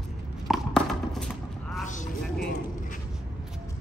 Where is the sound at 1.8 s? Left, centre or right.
Left.